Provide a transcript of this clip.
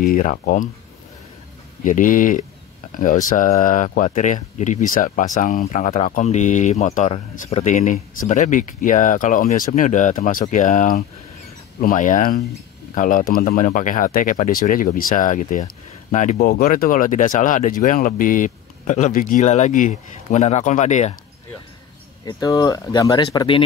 Rakom. Jadi nggak usah khawatir ya. Jadi bisa pasang perangkat Rakom di motor seperti ini. Sebenarnya ya kalau Om Yusuf ini udah termasuk yang lumayan. Kalau teman-teman yang pakai HT kayak Pak Surya juga bisa gitu ya. Nah di Bogor itu kalau tidak salah ada juga yang lebih gila lagi penggunaan Rakom Pak De ya. Iya. Itu gambarnya seperti ini.